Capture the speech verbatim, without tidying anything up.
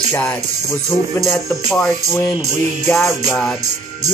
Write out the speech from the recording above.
Shots. Was hooping at the park when we got robbed.